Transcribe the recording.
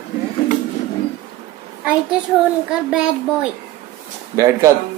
అయితే Sonkar bad boy. Bad కాదు.